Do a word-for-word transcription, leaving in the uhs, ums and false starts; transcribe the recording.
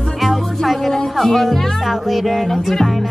Alex is probably gonna cut all of this out later and it's fine.